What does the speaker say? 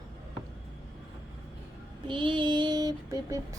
Beep, beep, beep.